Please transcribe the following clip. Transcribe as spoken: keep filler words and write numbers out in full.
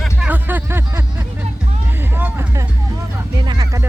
นี่นะคะก็เดิน